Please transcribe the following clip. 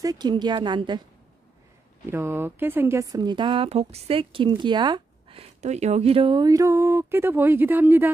복색 김기화 난들 이렇게 생겼습니다. 복색 김기화 또 여기로 이렇게도 보이기도 합니다.